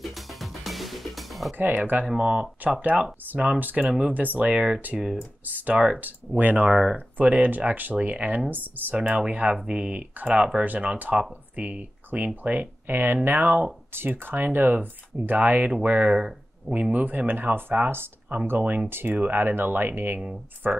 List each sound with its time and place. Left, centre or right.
0.1 s music: centre
1.5 s speech: right
2.0 s speech: centre
3.3 s speech: right; by 5.2 s centre
5.4 s speech: right
8.9 s speech: right
16.2 s a sound: centre
16.9 s speech: right